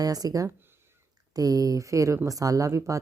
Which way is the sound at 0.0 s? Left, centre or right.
Right.